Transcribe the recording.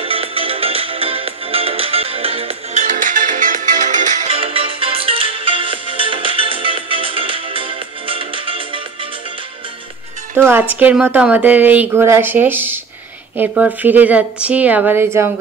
তো আজকের মতো আমাদের এই ঘোরা শেষ, এরপর ফিরে যাচ্ছি আবার এই জঙ্গল।